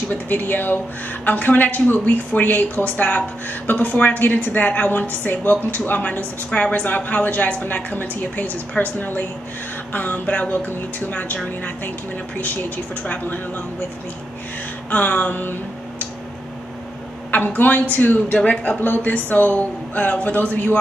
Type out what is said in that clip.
With the video. I'm coming at you with week 48 post-op, but before I get into that, I wanted to say welcome to all my new subscribers. I apologize for not coming to your pages personally, but I welcome you to my journey, and I thank you and appreciate you for traveling along with me. I'm going to direct upload this, so for those of you who